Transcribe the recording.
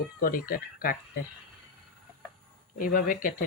করি কাটতে। এইভাবে কেটে।